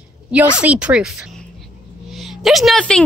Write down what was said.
You'll see proof. There's nothing.